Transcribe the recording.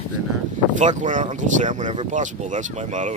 Fuck Uncle Sam whenever possible. That's my motto.